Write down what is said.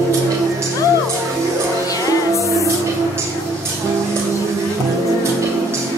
Yes.